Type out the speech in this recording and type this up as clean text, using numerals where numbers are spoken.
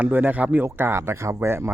ด้วยนะครับ มีโอกาสนะครับ แวะมา